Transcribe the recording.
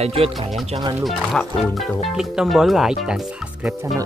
Lanjut, kalian jangan lupa untuk klik tombol like dan subscribe channel.